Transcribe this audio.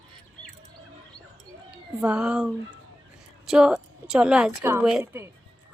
Wow, চলো আজকে।